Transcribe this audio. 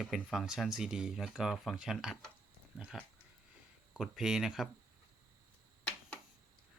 จะเป็นฟังก์ชัน CD แล้วก็ฟังก์ชันอัด นะครับ กด play นะครับ